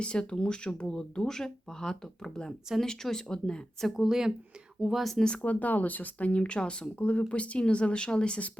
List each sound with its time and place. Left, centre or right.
0.0 s speech: centre
3.8 s speech: centre
5.4 s speech: left